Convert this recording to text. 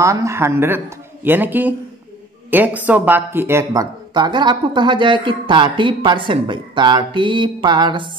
100 यानी कि 100 भाग की एक भाग। तो अगर आपको कहा जाए कि 30% भाई, 30%